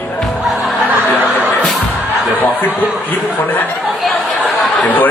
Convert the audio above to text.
เดี๋ยวพอขึ้นปุ๊บกรี๊ดทุกคนนะฮะ เตรียมตัว.